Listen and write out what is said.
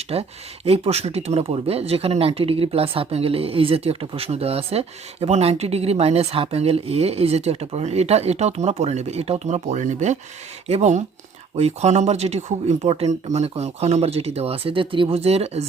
এই প্রশ্নটি তোমরা পড়বে, যেখানে 90 degree plus half angle A এই জাতীয় একটা প্রশ্ন দেওয়া আছে এবং 90 degree minus half angle A এই জাতীয় একটা প্রশ্ন, এটাও তোমরা পড়ে নেবে, এটাও তোমরা পড়ে নেবে। এবং ওই খ নম্বর যেটি খুব ইম্পর্টেন্ট, মানে খ নম্বর যেটি দেওয়া আছে যে ত্রিভুজের